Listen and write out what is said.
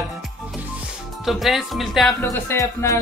तो फ्रेंड्स मिलते हैं आप लोगों से अपना।